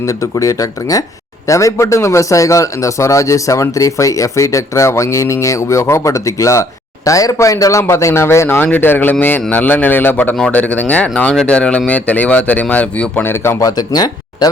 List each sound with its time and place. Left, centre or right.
0.0 s a man's voice: left; by 13.3 s centre
13.3 s a man's voice: left
13.7 s speech: left